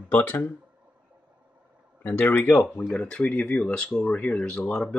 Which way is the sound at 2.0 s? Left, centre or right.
Left.